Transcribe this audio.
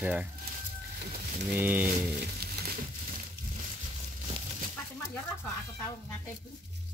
Ya. Ini. Fatimah ya roh kok aku tahu ngate.